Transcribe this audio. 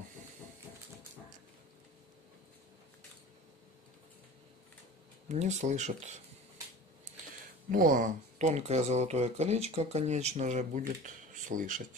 Не слышит. Ну а тонкое золотое колечко, конечно же, будет слышать.